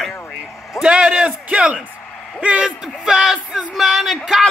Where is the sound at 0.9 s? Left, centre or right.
Right.